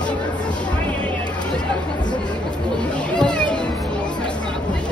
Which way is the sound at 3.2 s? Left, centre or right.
Centre.